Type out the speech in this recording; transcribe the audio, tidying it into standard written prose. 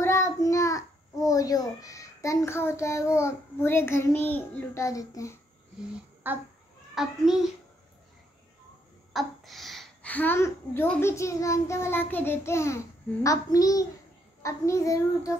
पूरा अपना वो जो तनख्वाह होता है वो पूरे घर में ही लुटा देते हैं। अब हम जो भी चीज़ मांगते हैं वो ला के देते हैं। अपनी अपनी ज़रूरतों।